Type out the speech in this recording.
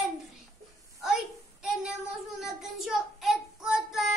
Hoy tenemos una canción ecuatoriana.